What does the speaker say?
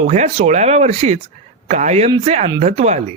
अवघ्या 16व्या वर्षीच कायमचे अंधत्व आले.